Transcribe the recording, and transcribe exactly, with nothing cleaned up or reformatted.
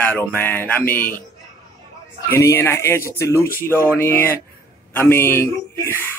Battle, man. I mean, in the end, I edged it to Lucci though. In the end, I mean,